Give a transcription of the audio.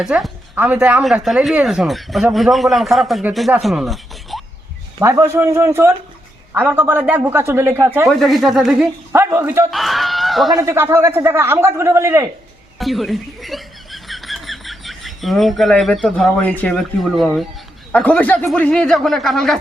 আছে, আমি তাই আম গাছ তাহলে নিয়ে যাচ্ছ ওসব জঙ্গলে আমি খারাপ কাজ করতে যাচ্ছ না। ভাই শুন শুন শুন, আমার কপালে দেখ বুকা চোদে লেখা আছে। ওই দেখি চাচা দেখি। হ্যাঁ ভবিষ্যৎ, ওখানে তুই কাঁঠাল গাছে দেখা আম গাছ উঠে বলি রে। মুখ এলা এবার তো ধরা পড়েছে, এবার কি বলবো আমি? আর খুবই সাথে পুলিশ নিয়ে যখন কাঁঠাল গাছ।